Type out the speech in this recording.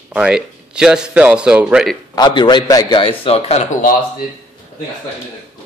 Alright, just fell, so I'll be right back, guys. So I kind of lost it. I think I stuck it in the